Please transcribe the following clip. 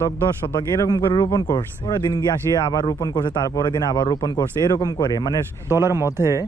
10 শতক এরকম করে রোপণ করছে। পরের দিন গিয়ে আসি আবার রোপণ করছে, তারপরের দিন আবার রোপণ করছে, এরকম করে মানে দলের মধ্যে।